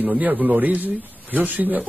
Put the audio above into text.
Κοινωνία γνωρίζει ποιος είναι.